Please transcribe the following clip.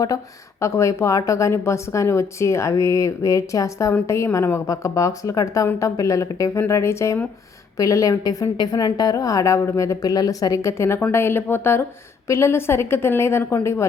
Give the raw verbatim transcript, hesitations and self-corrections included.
ఒకవైపు ఆటో కానీ బస్సు కానీ వచ్చి అవి వెయిట్ చేస్తూ ఉంటాయి. మనం ఒక పక్క బాక్సులు కడతా ఉంటాం. పిల్లలకి టిఫిన్ రెడీ చేయము. పిల్లలు ఏమి టిఫిన్ టిఫిన్ అంటారు. హడావుడి మీద పిల్లలు సరిగ్గా తినకుండా వెళ్ళిపోతారు. పిల్లలు సరిగ్గా తినలేదనుకోండి.